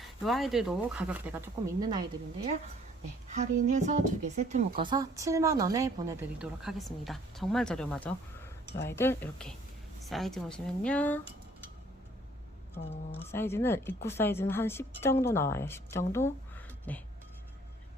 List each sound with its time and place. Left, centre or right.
0.3 s speech: centre
3.3 s a woman's voice: right
4.8 s a woman's voice: centre
13.1 s a woman's voice: centre